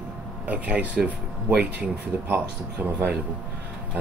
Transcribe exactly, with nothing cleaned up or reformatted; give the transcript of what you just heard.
A case of waiting for the parts to become available.